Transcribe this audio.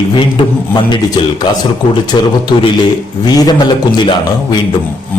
വീണ്ടും മണ്ണിടിച്ചിൽ. കാസർകോട് ചെറുവത്തൂരിലെ വീരമലക്കുന്നിലാണ് വീണ്ടും